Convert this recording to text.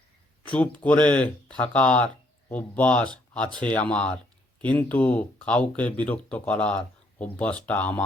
চুপ করে থাকার অভ্যাস আছে আমার, কিন্তু কাউকে বিরক্ত করার অভ্যাসটা আমার।